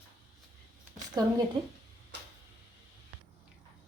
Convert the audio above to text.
Mix करून घेते.